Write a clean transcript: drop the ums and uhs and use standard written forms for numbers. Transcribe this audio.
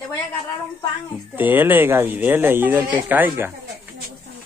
Le voy a agarrar un pan. Dele, Gaby, dele, ahí del que caiga.